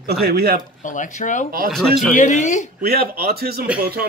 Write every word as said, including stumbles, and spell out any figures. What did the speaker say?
Okay, we have Electro? Autism. Deity? We have Autism, Photon.